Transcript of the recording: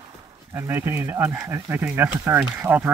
and make any necessary alterations.